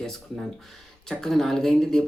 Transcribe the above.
చేసుకున్నాను. చక్కగా 4 అయింది. దీపం.